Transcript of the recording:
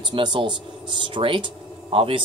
Missiles straight. Obviously,